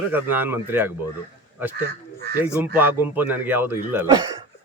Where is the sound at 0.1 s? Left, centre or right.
Centre.